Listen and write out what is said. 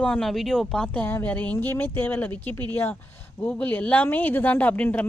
நான் வீடியோவை பார்த்தேன், வேறு எங்கேயுமே தேவையில்லை, விக்கிபீடியா, கூகுள் எல்லாமே இதுதான்டா அப்படின்ற.